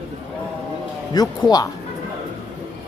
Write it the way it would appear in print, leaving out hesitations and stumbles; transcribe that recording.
6코아.